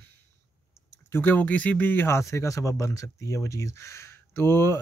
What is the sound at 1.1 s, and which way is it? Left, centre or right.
Speech, left.